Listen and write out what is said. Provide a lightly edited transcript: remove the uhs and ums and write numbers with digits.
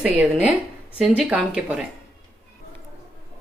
செய்யறதுன்னு செஞ்சு காமிக்க போகிறேன்.